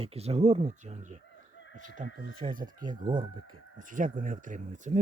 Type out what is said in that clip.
Які загорнуті он є. Значить, там виходить такі як горбики. Значить, як вони отримуються? Ми